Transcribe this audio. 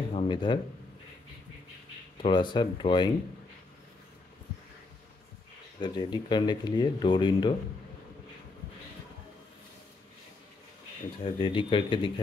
हम इधर थोड़ा सा ड्राइंग रेडी करने के लिए डोर विंडो इधर रेडी करके दिखाएंगे।